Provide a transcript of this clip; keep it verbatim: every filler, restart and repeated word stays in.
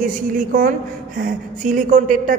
Silicon, হ্যাঁ, silicon tetra.